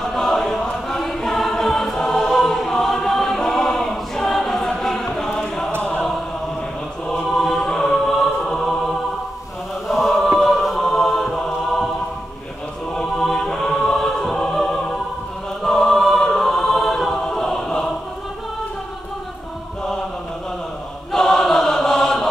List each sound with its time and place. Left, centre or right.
0.1 s choir: centre
5.8 s choir: left
7.1 s chant: centre
8.2 s choir: centre
9.8 s chant: centre
12.9 s music: centre
15.6 s choir: centre
21.1 s chant: centre